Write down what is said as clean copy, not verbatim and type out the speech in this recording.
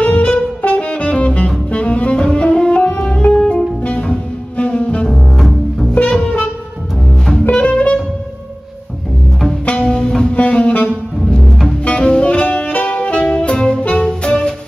(no speech)